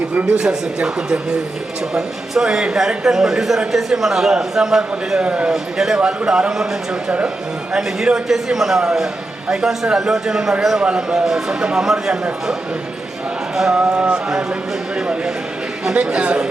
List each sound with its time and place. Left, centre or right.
0.2 s speech: centre
5.5 s speech: centre
7.7 s speech: centre
13.7 s speech: centre
16.0 s speech: centre